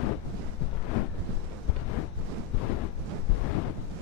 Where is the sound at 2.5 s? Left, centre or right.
Left.